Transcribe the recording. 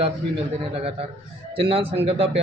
رتھ وی ملدے نیں لگاتار، جنا سنگت دا پیار۔